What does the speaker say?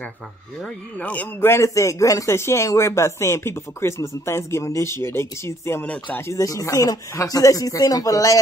Girl, you know. Granny said she ain't worried about seeing people for Christmas and Thanksgiving this year. She see them another time. She said she seen them. She said she seen them for the last.